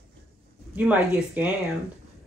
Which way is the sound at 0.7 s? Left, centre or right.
Centre.